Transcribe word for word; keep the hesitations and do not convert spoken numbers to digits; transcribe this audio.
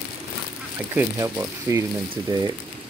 I couldn't help but feeding them today.